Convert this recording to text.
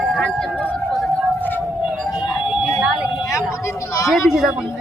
যেদিকে যাবো।